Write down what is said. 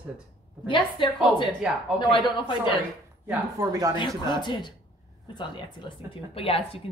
Yes, they're quilted. Oh, yeah. Okay. No, I don't know if I did. Yeah. Before we got into quilted. It's on the Etsy listing too. But yes, you can.